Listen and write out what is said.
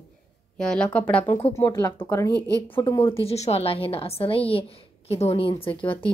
याला कपडा पण खूप मोठा लागतो, कारण ही 1 फूट मूर्तीची शॉल आहे ना, असं नाही आहे की 2 इंच किंवा 3.